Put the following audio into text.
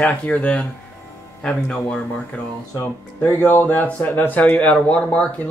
Tackier than having no watermark at all. So there you go. That's how you add a watermark in